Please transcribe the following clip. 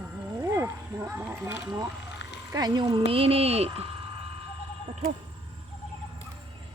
โอ้โห เหมาะ เหมาะ เหมาะ เหมาะ ก้าหยุ่มนี้นี่ ปะโถ